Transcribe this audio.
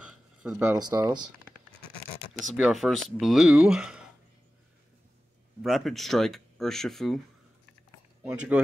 For the battle styles. This will be our first blue Rapidstrike Urshifu. Why don't you go